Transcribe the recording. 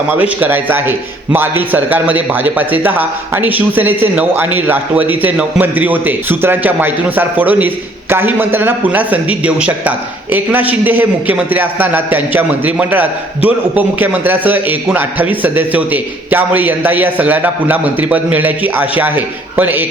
समावेश करायचा आहे. मागील सरकारमध्ये भाजपाचे 10 आणि शिवसेनेचे 9 आणि राष्ट्रवादीचे 9 मंत्री होते. सूत्रांच्या माहितीनुसार फडणवीस काही मंत्र्यांना पुन्हा संधी देऊ शकतात. एकनाथ शिंदे हे मुख्यमंत्री असताना त्यांच्या मंत्रिमंडळात 2 उपमुख्यमंत्र्यांसह एकूण 28 सदस्य होते. त्यामुळे यंदा या सगळ्यांना पुन्हा मंत्रिपद मिळण्याची आशा आहे. पण.